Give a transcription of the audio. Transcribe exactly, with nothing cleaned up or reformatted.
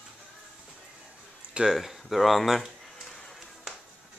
Okay, they're on there.